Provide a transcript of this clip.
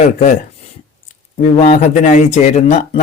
വിവാഹത്തിനായി ചേരുന്ന.